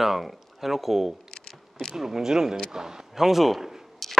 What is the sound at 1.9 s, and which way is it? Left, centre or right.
Speech, centre.